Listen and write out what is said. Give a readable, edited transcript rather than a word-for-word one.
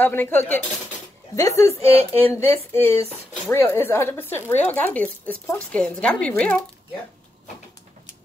Oven and cook it. This is it, and this is real. It's 100% real. Gotta be. It's pork skins. Gotta be real. Yep.